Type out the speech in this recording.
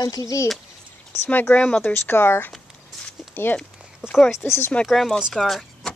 MPV. It's my grandmother's car. Yep, of course, this is my grandma's car.